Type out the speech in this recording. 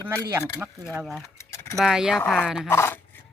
มาเลี้ยงมะเกลือวะ บายาพานะคะ